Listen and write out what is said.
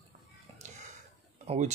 我會。